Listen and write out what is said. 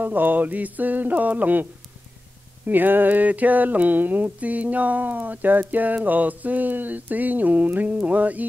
ngò lý sư nó lòng nhà thiên lòng mu chi nhỏ cha cha ngò sư xí nhủ ninh nua.